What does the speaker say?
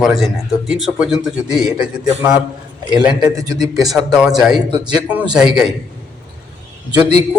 করা যায় না। তো 300 পর্যন্ত যদি এটা যদি আপনার এই লাইনটাতে যদি প্রেসার দেওয়া যায়, তো যে কোনো জায়গায় যদি।